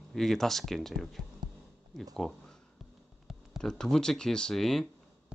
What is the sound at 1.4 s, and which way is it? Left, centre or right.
Heart sounds, right.